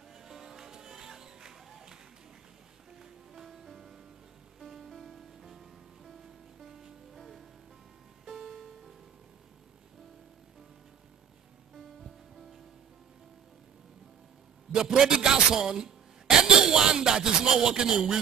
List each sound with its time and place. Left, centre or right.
0.1 s music: centre
3.0 s music: centre
7.2 s music: centre
14.7 s a man's voice: centre